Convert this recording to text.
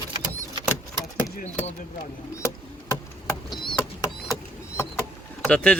Za tydzień do odebrania. Za tydzień.